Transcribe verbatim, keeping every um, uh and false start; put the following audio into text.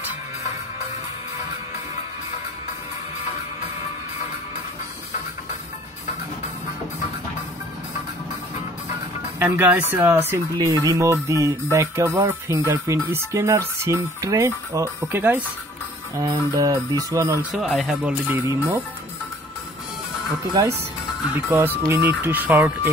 And guys, uh, simply remove the back cover, fingerprint scanner, SIM tray. Uh, okay guys, and uh, this one also I have already removed. Okay guys, because we need to short.